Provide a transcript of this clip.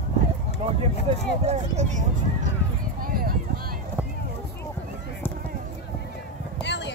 Go get position over there.